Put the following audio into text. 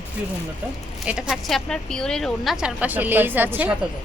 এটা থাকছে আপনার পিওরের ওড়না, চারপাশে লেজ আছে। 7000।